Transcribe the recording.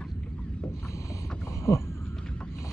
Huh.